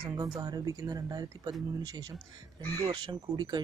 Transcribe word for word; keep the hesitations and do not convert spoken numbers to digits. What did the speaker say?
സംഘം ആരോപിക്കുന്ന രണ്ടായിരത്തി പതിമൂന്നിനു ശേഷം രണ്ടു വർഷം കൂടി.